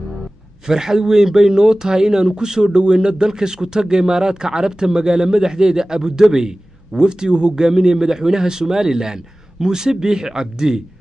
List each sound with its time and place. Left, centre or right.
0.7 s speech: centre